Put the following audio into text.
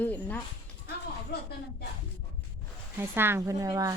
พื้นเนาะ ให้สร้างเพิ่นไว้ว่า